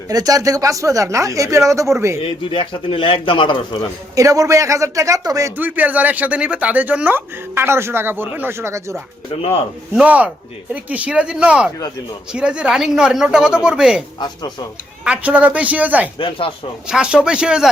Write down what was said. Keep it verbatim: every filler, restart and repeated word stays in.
এটা চার থেকে পাঁচ হাজার না? এই পেয়ারা কত পড়বে? এই দুইটা একসাথে নিলে একদম আঠারোশো দেন। এটা পড়বে এক হাজার টাকা। তবে এই দুই পেয়ার যারা একসাথে নিবে তাদের জন্য আঠারোশো টাকা পড়বে, নয়শো টাকা জোড়া। এটা নর। নর। জি। এটা কি সিরাজি নর? সিরাজি নর। সিরাজি রানিং নর। নরটা কত পড়বে? আটশো। আটশো টাকা বেশি হয়ে যায়। দেন সাতশো। সাতশো বেশি হয়ে যায়।